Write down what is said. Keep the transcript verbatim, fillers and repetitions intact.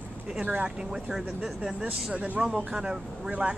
interacting with her. Then th- then this uh, then Romo kind of relaxed.